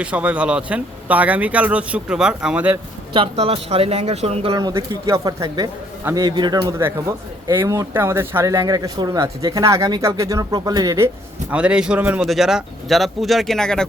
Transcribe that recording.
সবাই ভালো আছেন। তো আগামীকাল রোজ শুক্রবার আমাদের চারতলা শাড়ি লেহেঙ্গার শোরুমগুলোর মধ্যে কী কী অফার থাকবে আমি এই ভিডিওটার মধ্যে দেখাবো। এই মুহূর্তে আমাদের শাড়ি লেহেঙ্গার একটা শোরুমে আছে, যেখানে আগামীকালকের জন্য প্রপারলি রেডি। আমাদের এই শোরুমের মধ্যে যারা যারা পূজার কেনাকাটা।